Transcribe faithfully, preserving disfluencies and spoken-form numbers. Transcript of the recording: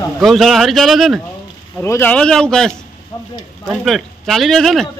ગૌશાળા સારી ચાલે છે ને? રોજ આવે છે આવું ઘાસ? કમ્પ્લીટ ચાલી રહે છે ને?